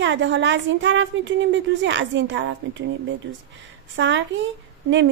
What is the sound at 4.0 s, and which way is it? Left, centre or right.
Speech, right.